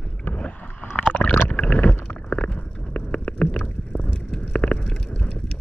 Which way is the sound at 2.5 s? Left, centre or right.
Left.